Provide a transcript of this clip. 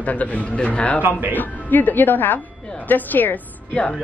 Didn't have. You don't have? Yeah. Just chairs. Yeah.